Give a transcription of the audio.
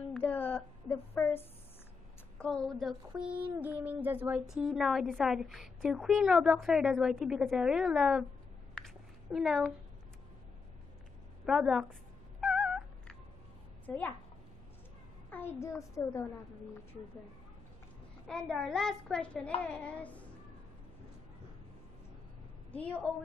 The first called the Queen Gaming Does YT. Now I decided to Queen Robloxer Does YT because I really love, you know, Roblox. So yeah, I do still don't have a YouTuber. And our last question is, do you always